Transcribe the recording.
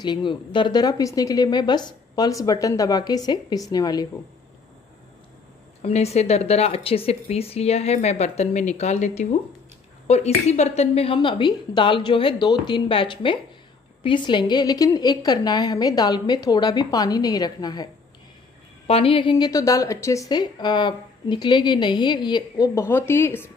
ली हूँ। दरदरा पीसने के लिए मैं बस पल्स बटन दबा के इसे पीसने वाली हूँ। हमने इसे दरदरा अच्छे से पीस लिया है। मैं बर्तन में निकाल लेती हूँ और इसी बर्तन में हम अभी दाल जो है 2-3 बैच में पीस लेंगे। लेकिन एक करना है हमें, दाल में थोड़ा भी पानी नहीं रखना है। पानी रखेंगे तो दाल अच्छे से निकलेगी नहीं। ये वो बहुत ही।